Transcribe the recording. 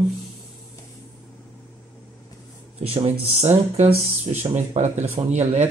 Fechamento de sancas, fechamento para telefonia elétrica.